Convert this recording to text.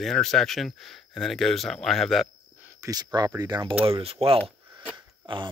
The intersection, and then it goes, I have that piece of property down below as well.